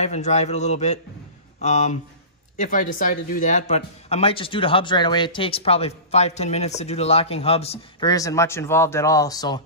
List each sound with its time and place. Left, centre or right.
0.0 s a man's voice: left